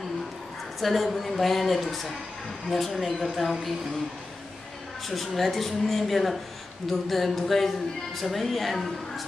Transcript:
चले पनि बायाँले दुख्छ, नसाले गर्दा हो कि राति सुत्ने बेला दुख्दा दुखाइ सबै।